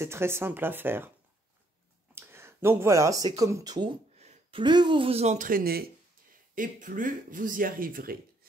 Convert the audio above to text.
C'est très simple à faire. Donc voilà, c'est comme tout. Plus vous vous entraînez et plus vous y arriverez.